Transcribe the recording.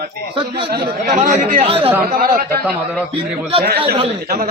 सगळे गेले. दत्ता माधवराव पिंगरे बोलतोय. काय झालं?